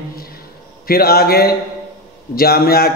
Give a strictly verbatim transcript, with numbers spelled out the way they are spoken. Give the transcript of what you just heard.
फिर आगे जामिया।